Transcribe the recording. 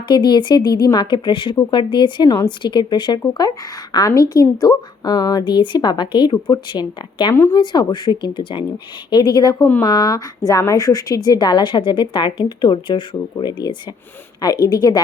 মাকে দিয়েছে দিদি, মাকে প্রেশার কুকার দিয়েছে, ননস্টিকের প্রেশার কুকার। আমি কিন্তু দিয়েছি বাবাকে এই রুপোর চেনটা। কেমন হয়েছে অবশ্যই কিন্তু জানিও। এইদিকে দেখো মা জামাই ষষ্ঠীর যে ডালা সাজাবে তার কিন্তু তোড়জোড় শুরু করে দিয়েছে। আর এদিকে।